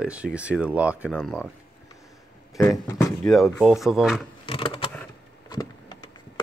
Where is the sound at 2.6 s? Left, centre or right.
Centre.